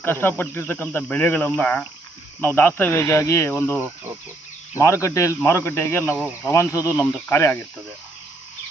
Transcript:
ಕಷ್ಟಪಟ್ಟಿರ್ತಕ್ಕಂಥ ಬೆಳೆಗಳನ್ನು ನಾವು ದಾಸ್ತಾವೇಜಾಗಿ ಒಂದು ಮಾರುಕಟ್ಟೆಗೆ ನಾವು ರವಾನಿಸೋದು ನಮ್ಮದು ಕಾರ್ಯ ಆಗಿರ್ತದೆ.